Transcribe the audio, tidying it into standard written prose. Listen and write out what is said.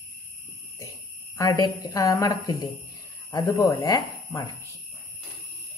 മടക്കില്ലേ, അതുപോലെ മടക്കി.